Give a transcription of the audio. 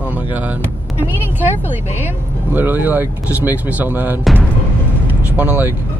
Oh my god. I'm eating carefully, babe. Literally, just makes me so mad. Just want to.